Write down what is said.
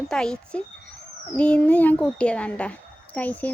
തയ്ച്ച് ഇതിൽ നിന്ന് ഞാൻ കൂട്ടിയതാണ് കേട്ടോ. തയ്ച്ച്.